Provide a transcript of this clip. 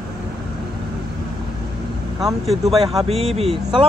Come to Dubai, Habibi. Salam.